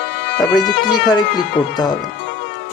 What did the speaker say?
তারপরে এই যে ক্লিক হারে ক্লিক করতে হবে।